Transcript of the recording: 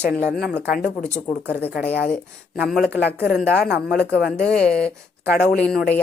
இருந்து நம்மளுக்கு கண்டுபிடிச்சி கொடுக்கறது கிடையாது. நம்மளுக்கு லக்கு இருந்தால் நம்மளுக்கு வந்து கடவுளினுடைய